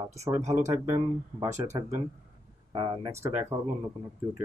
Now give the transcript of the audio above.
তো সবাই ভালো থাকবেন, বাসায় থাকবেন। নেক্সটে দেখা হবে অন্য কোনো টিউটোরিয়াল।